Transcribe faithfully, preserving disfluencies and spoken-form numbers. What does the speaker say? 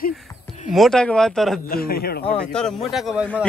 मोटाको भए तर। अँ, तर मोटाको भए मलाई।